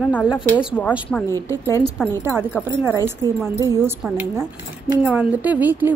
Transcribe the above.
நல்லா face wash பண்ணிவிட்டு cleanse பண்ணிவிட்டு அதுக்கப்புறம் இந்த ரைஸ் க்ரீம் வந்து யூஸ் பண்ணுங்கள். நீங்கள் வந்துட்டு வீக்லி